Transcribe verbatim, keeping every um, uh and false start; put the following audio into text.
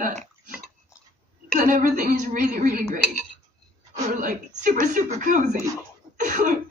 That. Then everything is really, really great. Or like super, super cozy.